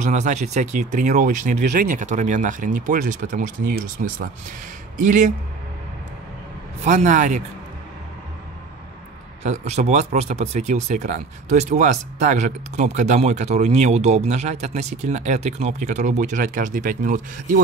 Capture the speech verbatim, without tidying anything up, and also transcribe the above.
Назначить всякие тренировочные движения, которыми я нахрен не пользуюсь, потому что не вижу смысла. Или фонарик, чтобы у вас просто подсветился экран. То есть у вас также кнопка «Домой», которую неудобно жать относительно этой кнопки, которую вы будете жать каждые пять минут. И вот.